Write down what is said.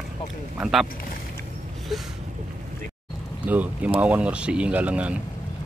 Mantap. Lho, iki mawon ngresiki galengan.